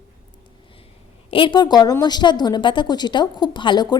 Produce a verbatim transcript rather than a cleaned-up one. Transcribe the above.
এরপর গরম মশলা, ধনেপাতা কুচিটাও খুব ভালো করে।